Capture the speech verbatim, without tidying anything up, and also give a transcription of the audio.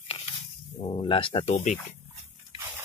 Yung last na tubig.